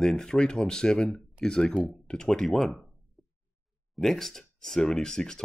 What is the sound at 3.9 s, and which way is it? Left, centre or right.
Speech, centre.